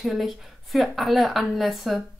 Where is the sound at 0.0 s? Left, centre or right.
Centre.